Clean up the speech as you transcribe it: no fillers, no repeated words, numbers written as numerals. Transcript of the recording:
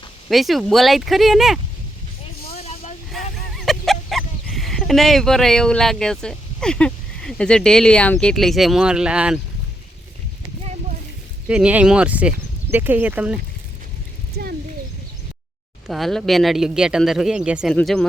ભાઈ, શું બોલાય જ ખરી ને? નહીં પરે એવું લાગે છે. જો ઢેલી આમ કેટલી છે મોરલાન. જો ન્યાય મોર છે, દેખાય છે તમને? તો હાલો, બેનડીઓ ગેટ અંદર હોઈ ગયા છે ને જો.